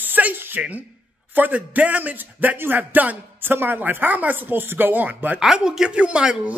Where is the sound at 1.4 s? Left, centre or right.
Right.